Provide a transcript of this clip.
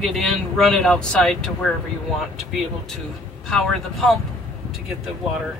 It in, run it outside to wherever you want to be able to power the pump to get the water.